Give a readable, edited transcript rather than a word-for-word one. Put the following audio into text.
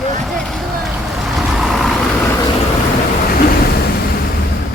അതെന്തുവാ?